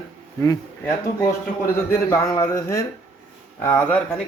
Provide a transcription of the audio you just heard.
এত কষ্ট করে যদি বাংলাদেশের আধার খানিক।